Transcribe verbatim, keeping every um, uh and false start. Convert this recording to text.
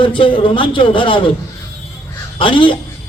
चे रोमांच उभं राहावेत आणि.